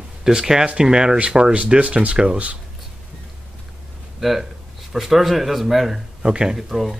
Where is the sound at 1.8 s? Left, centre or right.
Right.